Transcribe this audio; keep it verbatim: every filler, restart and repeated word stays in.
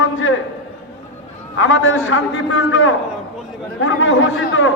আমাদের শান্তিপূর্ণ পূর্ব ঘোষিত।